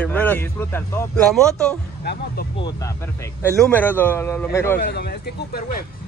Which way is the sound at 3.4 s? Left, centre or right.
Centre.